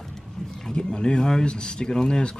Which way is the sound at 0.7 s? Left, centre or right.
Left.